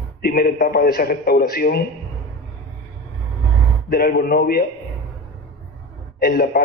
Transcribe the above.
Primera etapa de esa restauración del árbol novia en la